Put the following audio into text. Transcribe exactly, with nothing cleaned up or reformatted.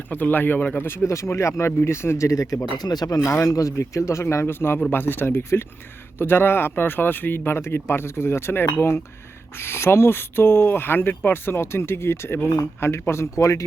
রহমতুল্লাহি বারাকাতু। সুপ্রিয় দর্শক মণ্ডলী, আপনারা ভিডিও স্ক্রিনে যেটি দেখতে পাচ্ছেন হচ্ছে আপনার নারায়ণগঞ্জ ব্রিকফিল্ড। দর্শক, Narayanganj Nayapur bus stand brickfield. তো যারা আপনারা সরাসরি ইট ভাড়া থেকে ইট পারচেস করতে যাচ্ছেন এবং সমস্ত hundred percent authentic ইট এবং hundred percent quality.